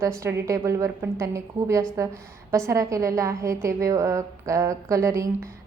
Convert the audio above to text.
Study टेबलवर पण त्यांनी खूप जास्त पसारा केलेला आहे. ते कलरिंग.